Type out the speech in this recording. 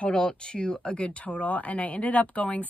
Total to a good total. And I ended up going